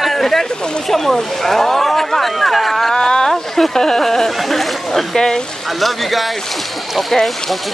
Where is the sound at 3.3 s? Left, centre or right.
Centre.